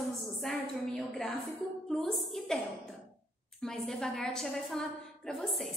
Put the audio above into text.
Vamos usar, turminha, o gráfico plus e delta. Mas devagar a tia vai falar para vocês.